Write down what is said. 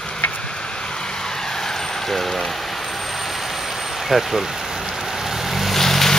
There we are. Petrol.